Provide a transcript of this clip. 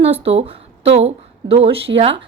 नसतो तो दोष या.